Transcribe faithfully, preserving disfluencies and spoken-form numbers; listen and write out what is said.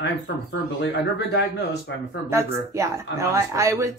I'm from a firm believer. I've never been diagnosed, but I'm a firm believer. That's, yeah, no, I, I would.